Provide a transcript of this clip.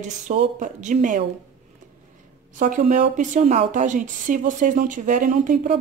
De sopa de mel. Só que o mel é opcional, tá, gente? Se vocês não tiverem, não tem problema.